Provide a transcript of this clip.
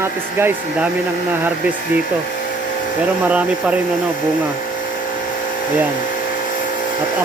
Kamatis guys, ang dami nang na-harvest dito. Pero marami pa rin ano, bunga. Ayan. At